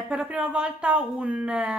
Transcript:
Per la prima volta un